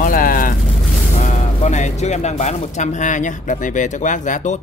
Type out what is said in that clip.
Là con này trước em đang bán là 120 nhá. Đợt này về cho các bác giá tốt.